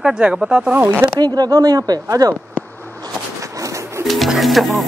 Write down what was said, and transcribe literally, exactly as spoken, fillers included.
Cut जाएगा, बता तो रहा हूँ। इधर कहीं लगाओ ना, यहाँ पे आ जाओ। चलो।